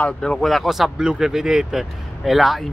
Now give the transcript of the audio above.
Albero, quella cosa blu che vedete è la